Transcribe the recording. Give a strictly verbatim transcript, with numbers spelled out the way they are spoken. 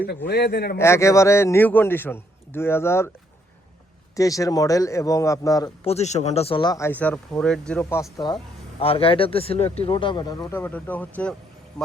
একেবারে new condition, দুই হাজার তেইশের মডেল এবং আপনার পঁচিশশো ঘন্টা চলা, আইসার four eight zero পাঁচতলা। আর গাড়িটাতে ছিল একটি রোটাভেটার, রোটাভেটারটা হচ্ছে।